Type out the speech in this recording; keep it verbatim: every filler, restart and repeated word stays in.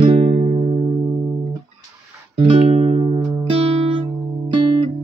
(no speech)